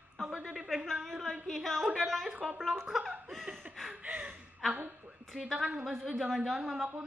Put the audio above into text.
Aku jadi pengen nangis lagi. Ya udah nangis goblok. Aku cerita kan, maksudnya jangan-jangan mamaku.